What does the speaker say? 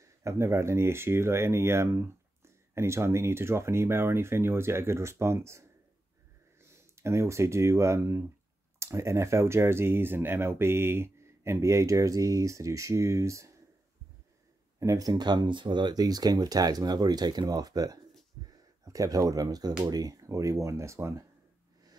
I've never had any issue. Like any time that you need to drop an email or anything, you always get a good response. And they also do NFL jerseys and MLB, NBA jerseys. They do shoes. And everything comes, well, like these came with tags. I mean, I've already taken them off, but I've kept hold of them because I've already worn this one.